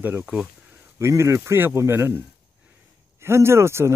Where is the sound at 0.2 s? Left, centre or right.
Centre.